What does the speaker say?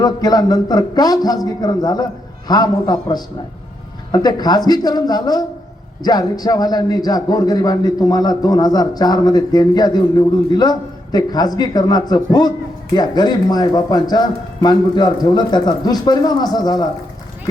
विरोध केला, नंतर का खाजगीकरण झालं हा मोठा प्रश्न आहे. आणि ते खाजगीकरण झालं, ज्या रिक्षावाल्यांनी, ज्या गोरगरिबांनी तुम्हाला 2004 मध्ये देणग्या देऊन निवडून दिलं, ते खाजगीकरणाचं भूत या गरीब मायबापांच्या मानगुटीवर ठेवलं. त्याचा दुष्परिणाम असा झाला.